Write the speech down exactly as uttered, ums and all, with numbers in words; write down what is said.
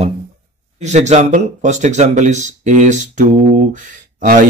This example, first example is S two I.